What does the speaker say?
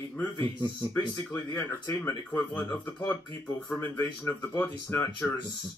Movies. Basically the entertainment equivalent of the pod people from Invasion of the Body Snatchers.